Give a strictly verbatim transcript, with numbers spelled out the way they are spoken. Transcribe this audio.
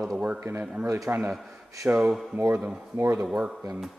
Of the work in it. I'm really trying to show more of the more of the work than